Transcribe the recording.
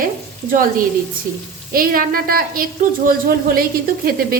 জল দিয়ে দিচ্ছি। এই রান্নাটা একটু ঝোল ঝোল হলেই কিন্তু খেতে বেশ।